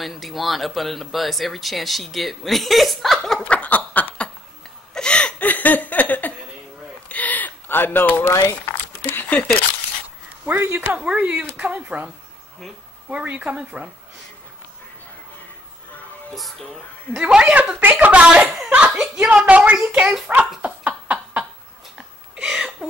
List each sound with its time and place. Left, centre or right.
0.0 s speech: centre
3.4 s snicker: centre
4.9 s laughter: centre
7.1 s a sound: centre
10.4 s a woman's voice: right
10.9 s speech: centre
13.1 s speech: centre
17.3 s a woman's voice: centre
18.9 s speech: centre
20.2 s dog: centre
21.9 s a sound: centre